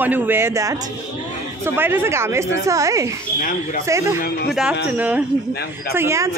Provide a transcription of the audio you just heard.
Want to wear that. So बाहिर चाहिँ घाम यस्तो छ है। सो यता, good afternoon. So यहाँ।